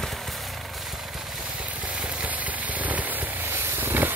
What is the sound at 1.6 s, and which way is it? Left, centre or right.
Vehicle, right.